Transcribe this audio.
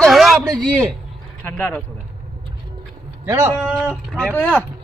હવે આપણે જઈએ. ઠંડા રહો થોડા. ચલો. આપણે.